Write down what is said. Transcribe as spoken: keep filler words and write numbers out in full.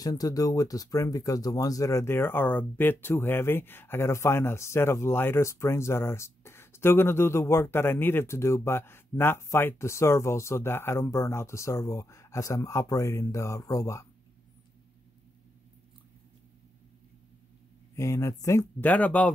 To do with the spring, because the ones that are there are a bit too heavy. I gotta find a set of lighter springs that are still gonna do the work that I needed to do, but not fight the servo so that I don't burn out the servo as I'm operating the robot. And I think that about